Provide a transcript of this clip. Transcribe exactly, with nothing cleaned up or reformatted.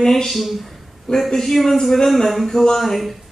Nation, let the humans within them collide.